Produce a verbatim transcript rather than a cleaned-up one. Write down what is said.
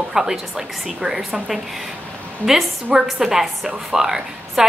Probably just like Secret or something. This works the best so far. So I